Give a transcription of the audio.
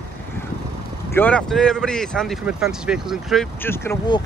Good afternoon, everybody. It's Andy from Advantage Vehicles and Crewe. Just going to walk